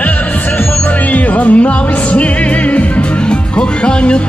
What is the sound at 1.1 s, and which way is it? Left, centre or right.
Music, left.